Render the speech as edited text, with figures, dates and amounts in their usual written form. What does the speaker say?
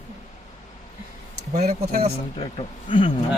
ভাইরা কোথায় আছে? একটা।